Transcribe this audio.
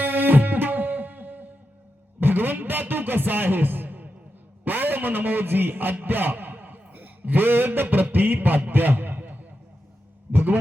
भगवंता, तू कसा आहेस? ओम नमोजी आद्या वेद प्रतिपाद्या. भगवंत.